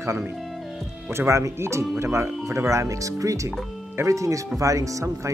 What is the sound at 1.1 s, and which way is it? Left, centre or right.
Speech, right.